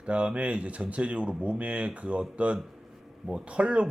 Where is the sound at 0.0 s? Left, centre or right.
Right.